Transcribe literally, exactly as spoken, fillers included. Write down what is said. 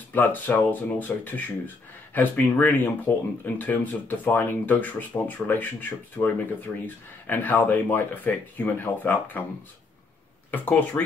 Blood cells and also tissues, has been really important in terms of defining dose-response relationships to omega threes and how they might affect human health outcomes. Of course,